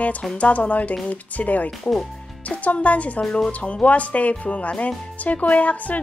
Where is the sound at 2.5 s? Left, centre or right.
Left.